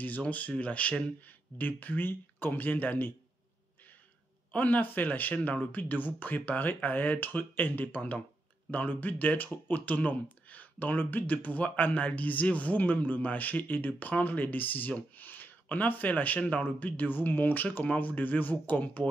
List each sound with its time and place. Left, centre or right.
0.0 s speech: left
4.5 s speech: left